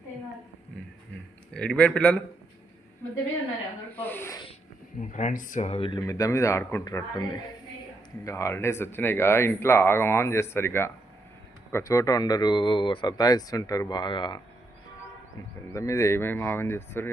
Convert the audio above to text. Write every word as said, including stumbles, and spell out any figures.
ఎడిపోయారు పిల్లలు? ముద్ద మీద ఉన్నారు. ఫ్రెండ్స్, వీళ్ళు మిద్ద మీద ఆడుకుంటున్నట్టుంది. ఇంకా హాలిడేస్ వచ్చినాయి ఇక, ఇంట్లో ఆగమాగం చేస్తారు. ఇక ఒక చోట ఉండరు, సతాయిస్తుంటారు బాగా. మిద్ద మీద ఏమేమి ఆగం చేస్తారు.